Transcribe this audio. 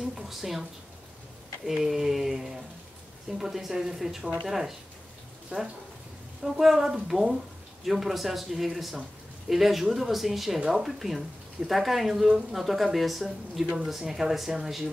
100% sem potenciais efeitos colaterais, certo? Então qual é o lado bom de um processo de regressão? Ele ajuda você a enxergar o pepino que está caindo na tua cabeça, digamos assim, aquelas cenas de